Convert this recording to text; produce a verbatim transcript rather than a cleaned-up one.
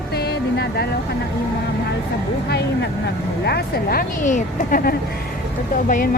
Dinadalaw ka ng iyong mga mahal sa buhay na nagmula sa langit. Totoo ba yun?